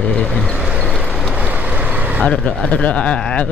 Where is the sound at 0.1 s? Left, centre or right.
Centre.